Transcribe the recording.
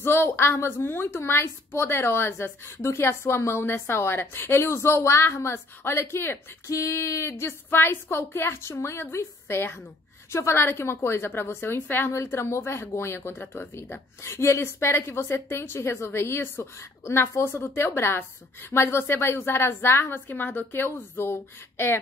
Usou armas muito mais poderosas do que a sua mão nessa hora. Ele usou armas, olha aqui, que desfaz qualquer artimanha do inferno. Deixa eu falar aqui uma coisa pra você. O inferno, ele tramou vergonha contra a tua vida. E ele espera que você tente resolver isso na força do teu braço. Mas você vai usar as armas que Mardoqueu usou.